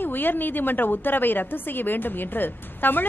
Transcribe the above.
உயர்நீதிமன்ற உத்தரவை ரத்து செய்ய வேண்டும் என்று தமிழக